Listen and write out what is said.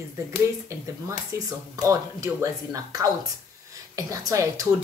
Is the grace and the mercies of God ndio huwa zina count. And that's why I told